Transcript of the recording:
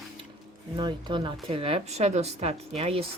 No i to na tyle. Przedostatnia jest.